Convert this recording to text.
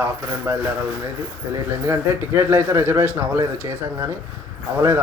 Afternoon బయలుదేరాలనేది తెలియట్లేదు. ఎందుకంటే టికెట్లు అయితే రిజర్వేషన్ అవ్వలేదు, చేసాం కానీ అవ్వలేదు.